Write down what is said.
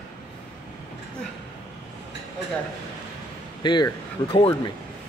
Okay. Here, record me.